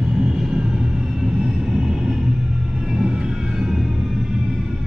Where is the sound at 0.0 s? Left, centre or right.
Centre.